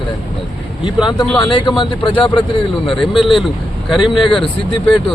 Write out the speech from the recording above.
ఈ ప్రాంతంలో అనేక మంది ప్రజాప్రతినిధులు ఉన్నారు, ఎమ్మెల్యేలు కరీంనగర్, సిద్దిపేట,